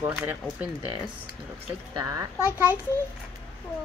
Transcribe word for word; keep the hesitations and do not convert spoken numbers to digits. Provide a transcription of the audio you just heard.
Go ahead and open this. It looks like that. Like I see.